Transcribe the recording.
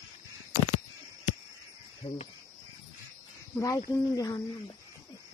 Bike ni di han.